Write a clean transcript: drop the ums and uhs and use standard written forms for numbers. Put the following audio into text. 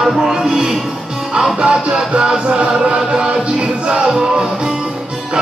მოდი, ამ დაჯა დაზარა გაჯირზალო.